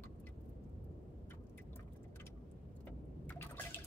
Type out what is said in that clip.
(no speech)